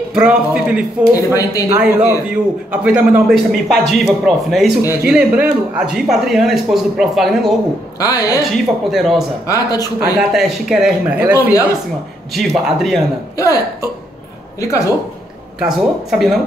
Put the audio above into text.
Prof. Billy Fofo, ele vai entender I love you. Aproveitar e mandar um beijo também pra Diva, prof, não é isso? E lembrando, a Diva Adriana, esposa do prof. Wagner Lobo. Ah, é? A Diva poderosa. Ah, tá, desculpa aí. A gata é chiquérrima, ela é finíssima. Diva Adriana. Ele casou? Casou? Sabia não?